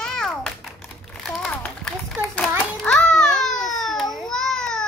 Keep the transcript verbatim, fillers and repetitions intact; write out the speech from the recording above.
Tail. Tail. Just because Ryan's Oh, whoa.